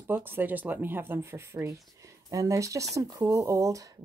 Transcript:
Books, they just let me have them for free. And there's just some cool old